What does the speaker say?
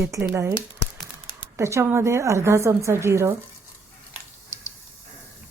घेतलेलं आहे. त्याच्यामध्ये अर्धा चमचा जिरं.